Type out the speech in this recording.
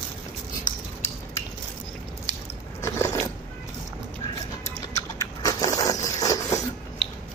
(no speech)